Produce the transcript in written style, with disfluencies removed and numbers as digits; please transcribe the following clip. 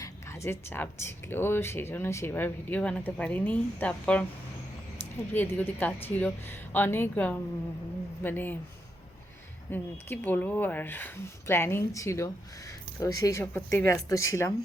কাজের চাপ ছিল, সেই জন্য সেবার ভিডিও বানাতে পারিনি। তারপর একটু এদিক ওদিক কাজ ছিল অনেক, মানে কি বলবো আর, প্ল্যানিং ছিল, তো সেই সব করতেই ব্যস্ত ছিলাম।